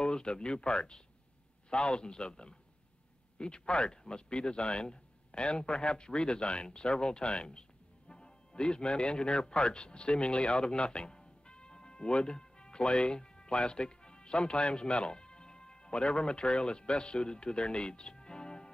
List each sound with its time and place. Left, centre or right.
0.0 s a man's voice: left